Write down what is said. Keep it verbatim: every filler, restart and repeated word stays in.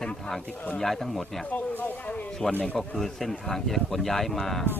ส้นทางที่ขนย้ายทั้งหมดเนี่ย ส่วนหนึ่งก็คือเส้นทางที่จะขนย้ายมา